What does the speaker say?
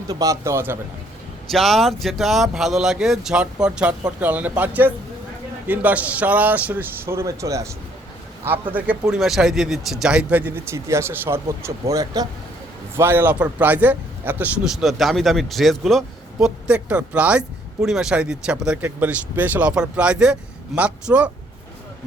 কিন্তু বাদ দেওয়া যাবে না। যার যেটা ভালো লাগে ঝটপট ঝটপট করে অনলাইনে পারচেস কিংবা সরাসরি শোরুমে চলে আসুন। আপনাদেরকে পূর্ণিমা শাড়ি দিয়ে দিচ্ছি, জাহিদ ভাই দিয়ে দিচ্ছি ইতিহাসের সর্বোচ্চ বড় একটা ভাইরাল অফার প্রাইজে। এত সুন্দর সুন্দর দামি দামি ড্রেসগুলো প্রত্যেকটার প্রাইস পূর্ণিমা শাড়ি দিচ্ছে আপনাদেরকে একবারে স্পেশাল অফার প্রাইজে মাত্র।